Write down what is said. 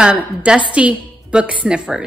Dusty Book Sniffers.